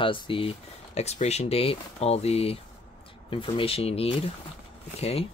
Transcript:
Has the expiration date, all the information you need. Okay.